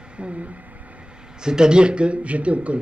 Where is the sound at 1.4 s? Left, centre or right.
Centre; by 2.8 s right.